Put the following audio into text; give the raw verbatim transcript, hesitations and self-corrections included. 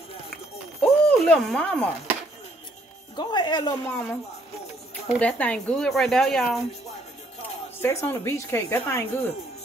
Ooh, little mama. Go ahead, little mama. Oh, that thing good right there, y'all. Sex on the beach cake. That thing good.